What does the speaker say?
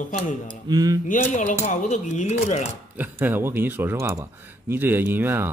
还给他了。嗯。你要要的话，我都给你留着了。我跟你说实话吧，你这些银元啊。